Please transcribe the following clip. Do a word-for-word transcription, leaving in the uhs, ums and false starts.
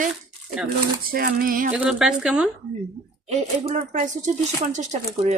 এগুলো হচ্ছে আমি এগুলোর প্রাইস কেমন? হুম, এ- এগুলোর প্রাইস হচ্ছে দুশো পঞ্চাশ টাকা করে।